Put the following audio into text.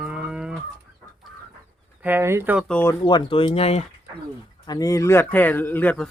แพะนี่เจ้าโตอ้วนตัวใหญ่ อันนี้เลือดแท้เลือดผ